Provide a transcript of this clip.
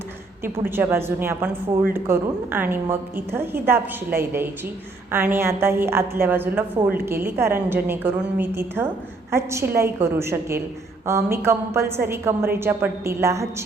ती पुढच्या बाजूने आपण फोल्ड करून आणि मग इथं ही दाब शिलाई द्यायची. आणि आता ही आतल्या बाजूला फोल्ड केली, कारण जेणेकरून मी तिथं हात शिलाई करू शकेल. मी कंपल्सरी कमरेच्या पट्टीला हात.